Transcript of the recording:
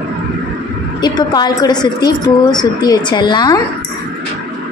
இப்போ பால் கூட சுற்றி பூ சுற்றி வச்சிடலாம்.